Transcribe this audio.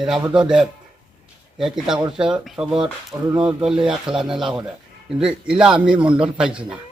নিরাপদ দেব এ কিতা করছে, সবর অরুণোদয় লইয়া খেলা মেলা করে, কিন্তু ইলা আমি মণ্ডল পাইছি না।